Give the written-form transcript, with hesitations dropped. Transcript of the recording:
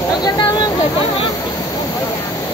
Pagkatawang gagamitin.